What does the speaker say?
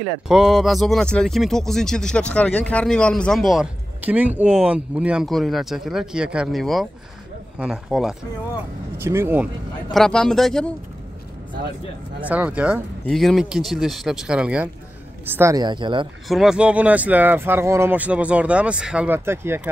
Xo'p, aziz obunachilar, 2009-yilda ishlab chiqarilgan Carnivalimiz ham bor. 2010, buni ham ko'ringlarchi akalar, Kia Carnival. Mana holat. 2010. Propanmidi aka bu? Salarka. 22-yilda ishlab chiqarilgan Staria akalar. Hurmatli obunachilar, Farg'ona mashina bozoridamiz. Albatta Kia.